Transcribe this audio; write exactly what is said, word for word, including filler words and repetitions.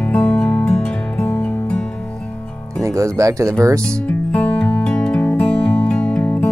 And it goes back to the verse.